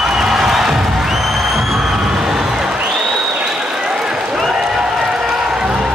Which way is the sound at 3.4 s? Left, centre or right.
Centre.